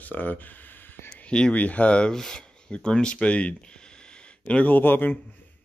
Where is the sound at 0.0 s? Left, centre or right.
Left.